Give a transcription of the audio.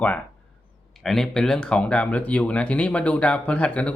กว่า อันนี้เป็นเรื่องของดาวมฤตยูนะ ทีนี้มาดูดาวพฤหัสกัน